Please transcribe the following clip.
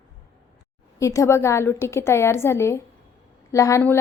इथं बघा, आलू टिक्की तयार झाले. लहान मुलांना.